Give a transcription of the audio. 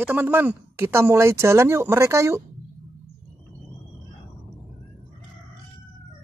Teman-teman, kita mulai jalan yuk, mereka yuk.